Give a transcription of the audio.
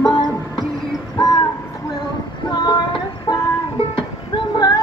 Muddy paths will glorify the.